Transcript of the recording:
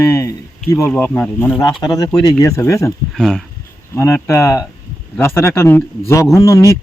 কি বলবো আপনার, মানে রাস্তাটা যে করে গিয়েছে, বুঝেছেন? হ্যাঁ। মানে একটা রাস্তাটা একটা জঘন্য।